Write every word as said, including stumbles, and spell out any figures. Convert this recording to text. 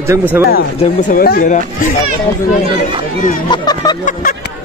Jangba saba jangba saba sigana.